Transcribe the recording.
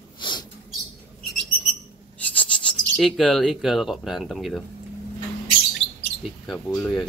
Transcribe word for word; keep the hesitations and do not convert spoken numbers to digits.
Eagle, eagle kok berantem gitu. tiga puluh ya.